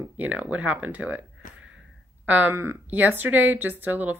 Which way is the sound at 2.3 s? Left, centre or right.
Right.